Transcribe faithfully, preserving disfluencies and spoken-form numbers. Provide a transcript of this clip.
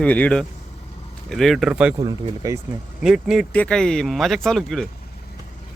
ठेवेल इडं रेडिएटर पाय खोलून ठेवेल, काहीच नाही. नीट नीट ते काही मजाक चालू इकडं.